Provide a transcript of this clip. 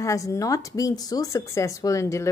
Has not been so successful in delivering.